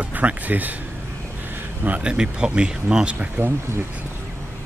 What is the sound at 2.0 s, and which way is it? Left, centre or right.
Speech, centre.